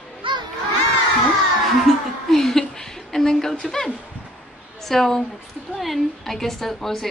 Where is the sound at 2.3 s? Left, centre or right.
Centre.